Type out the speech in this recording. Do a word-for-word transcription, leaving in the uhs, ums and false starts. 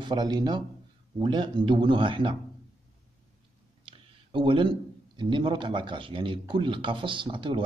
متوفرة لينا ولا ندونوها حنا. اولا ال numéro تاع la cage، يعني كل قفص نعطيو له.